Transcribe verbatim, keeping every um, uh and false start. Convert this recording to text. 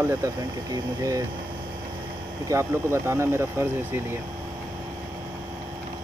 देता है फ्रेंड, क्योंकि मुझे क्योंकि आप लोग को बताना मेरा फ़र्ज़ है, इसीलिए।